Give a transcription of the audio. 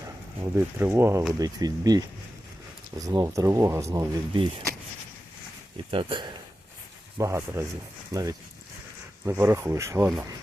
Гудить тривога, гудить відбій. Знов тривога, знов відбій. І так багато разів. Навіть не порахуєш. Ладно.